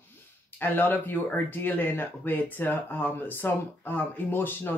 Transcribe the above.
A lot of you are dealing with some emotional